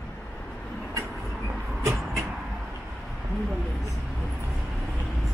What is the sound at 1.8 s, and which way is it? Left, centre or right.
Vehicle, right.